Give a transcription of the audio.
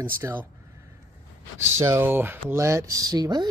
Still. So let's see. Well,